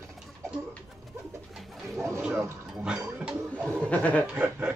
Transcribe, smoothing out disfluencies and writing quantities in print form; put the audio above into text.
じゃあごめん。